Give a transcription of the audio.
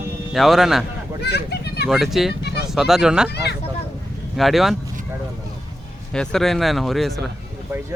ಯಾವ್ರಣ್ಣ? ಗೊಡಚಿ. ಸ್ವತಃ ಜೋಣ್ಣ ಗಾಡಿವಾನ್. ಹೆಸರು ಏನ? ಹೋರಿ ಹೆಸರು?